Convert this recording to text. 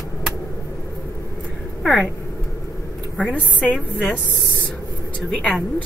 All right, we're gonna save this to the end.